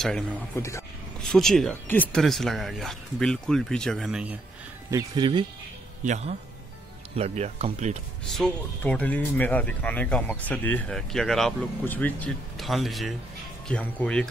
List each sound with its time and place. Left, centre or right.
0.0 s speech: centre
0.6 s speech: centre
4.9 s speech: centre
8.3 s speech: centre